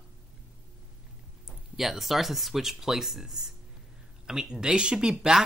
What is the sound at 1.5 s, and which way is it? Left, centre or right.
Speech, centre.